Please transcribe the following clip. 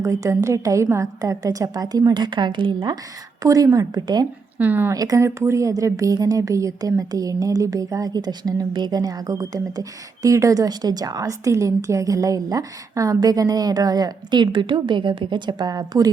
ಆಗೋಯ್ತು ಅಂದರೆ ಟೈಮ್ ಆಗ್ತಾ ಆಗ್ತಾ ಚಪಾತಿ ಮಾಡೋಕ್ಕಾಗಲಿಲ್ಲ, ಪೂರಿ ಮಾಡಿಬಿಟ್ಟೆ. ಯಾಕಂದರೆ ಪೂರಿ ಆದರೆ ಬೇಗನೆ ಬೇಯುತ್ತೆ ಮತ್ತು ಎಣ್ಣೆಯಲ್ಲಿ ಬೇಗ ಹಾಕಿದ ತಕ್ಷಣ ಬೇಗನೆ ಆಗೋಗುತ್ತೆ. ಮತ್ತು ತೀಡೋದು ಅಷ್ಟೇ ಜಾಸ್ತಿ ಲೆಂತಿಯಾಗೆಲ್ಲ ಇಲ್ಲ, ಬೇಗನೆ ತೀಡಿಬಿಟ್ಟು ಬೇಗ ಬೇಗ ಪೂರಿ.